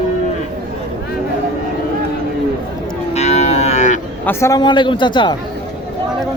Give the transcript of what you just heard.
আসসালামু আলাইকুম চাচা।